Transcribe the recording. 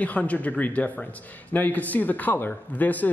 300-degree difference. Now you can see the color. This